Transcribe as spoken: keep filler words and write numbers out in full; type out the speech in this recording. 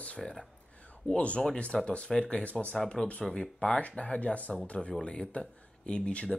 O ozônio estratosférico é responsável por absorver parte da radiação ultravioleta emitida.